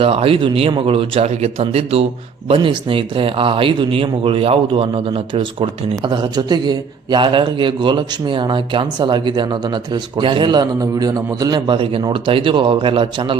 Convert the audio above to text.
ಐದು ನಿಯಮಗಳು ಜಾರಿಗೆ ತಂದಿದ್ದು, ಬನ್ನಿ ಸ್ನೇಹಿತರೆ, ಆ ಐದು ನಿಯಮಗಳು ಯಾವುದು ಅನ್ನೋದನ್ನ ತಿಳಿಸ್ಕೊಡ್ತೀನಿ. ಅದರ ಜೊತೆಗೆ ಯಾರ್ಯಾರಿಗೆ ಗೃಹಲಕ್ಷ್ಮಿ ಹಣ ಕ್ಯಾನ್ಸಲ್ ಆಗಿದೆ ಅನ್ನೋದನ್ನ ತಿಳಿಸ್ಕೊಡ್ತೀನಿ. ಯಾರೆಲ್ಲ ನನ್ನ ವಿಡಿಯೋನ ಮೊದಲನೇ ಬಾರಿಗೆ ನೋಡ್ತಾ ಇದ್ದೀರೋ ಅವರೆಲ್ಲ ಚಾನಲ್.